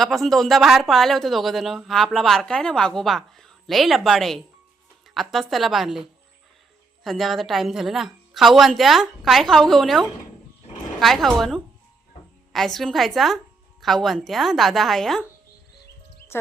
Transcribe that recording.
पासून दोनदा बाहेर पळाले होते दोघं जण. हा आपला बारका आहे ना वाघोबा, लई लब्बाड आहे. आत्ताच त्याला बांधले. संध्याकाळचा टाईम झाला ना. खाऊ आणत्या. काय खाऊ घेऊन येऊ? काय खाऊ आणू? आईस्क्रीम खायचा? खाऊ आणते. हा दादा हाय. हा.